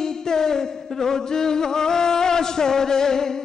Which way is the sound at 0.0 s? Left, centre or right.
Centre.